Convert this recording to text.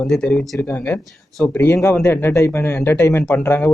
வந்து தெரிவிச்சிருக்காங்க. ஸோ பிரியங்கா வந்து என்டர்டைன்மெண்ட் பண்ணுறாங்க.